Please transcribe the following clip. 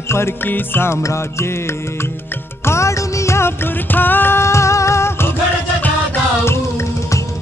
परकी साम्राज्ये फाडून या बुरखा. उघड जगा दाऊ.